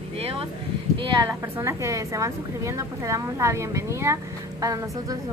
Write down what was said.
Videos y a las personas que se van suscribiendo, pues le damos la bienvenida. Para nosotros es